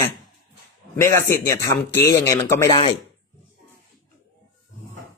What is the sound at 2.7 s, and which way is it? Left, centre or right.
Speech, left.